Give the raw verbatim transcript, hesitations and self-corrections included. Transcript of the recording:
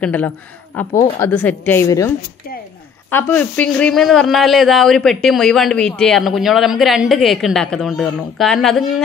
ഉണ്ടല്ലോ, അപ്പോൾ അത് സെറ്റായി വരും. അപ്പോൾ വിപ്പിംഗ് ക്രീം എന്ന് പറഞ്ഞാൽ ഇതാ ഒരു പെട്ടി മുഴുവാണ്ട് ബീറ്റ് ചെയ്യാറുണ്ട് കുഞ്ഞോളെ. നമുക്ക് രണ്ട് കേക്ക് ഉണ്ടാക്കുന്നതുകൊണ്ട് പറഞ്ഞു, കാരണം അതിങ്ങനെ.